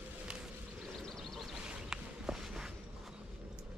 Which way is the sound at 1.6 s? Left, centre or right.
Right.